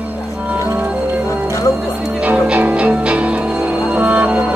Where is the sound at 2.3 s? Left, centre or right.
Right.